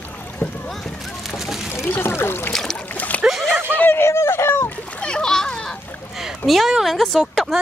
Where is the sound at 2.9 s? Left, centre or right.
Left.